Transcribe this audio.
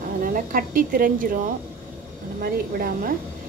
அதனால் கட்டி திரிஞ்சிரும். அந்த மாதிரி விடாமல்.